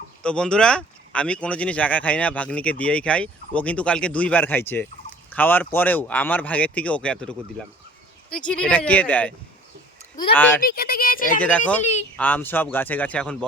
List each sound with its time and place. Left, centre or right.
0.2 s speech: centre
10.6 s speech: left
11.3 s speech: centre